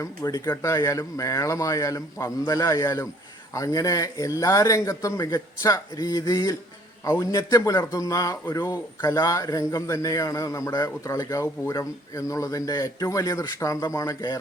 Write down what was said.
വെടിക്കെട്ടായാലും മേളമായാലും പന്തലായാലും അങ്ങനെ എല്ലാ രംഗത്തും മികച്ച രീതിയിൽ ഔന്നത്യം പുലർത്തുന്ന ഒരു കലാരംഗം തന്നെയാണ് നമ്മുടെ ഉത്രാളിക്കാവ് പൂരം എന്നുള്ളതിന്റെ ഏറ്റവും വലിയ ദൃഷ്ടാന്തമാണ്.